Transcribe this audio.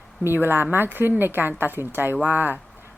มีเวลามากขึ้นในการตัดสินใจว่า